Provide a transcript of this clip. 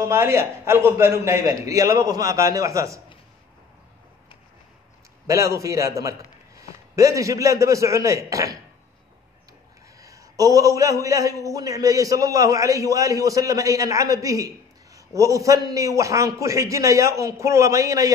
Soomaaliya hal qof baan ognahay baa layidhi, iyo laba qof ma aqaanay wax saas. Balaad u fiiri hadda marka beenta Shiblaan daba soconay oo wa awlaahu Ilaahay uu ugu nicmeeyey sala Allahu calayhi waaalihi wasalama, ay ancama bihi. Wa uhanii, waxaan ku xijinayaa oon ku labaynaya.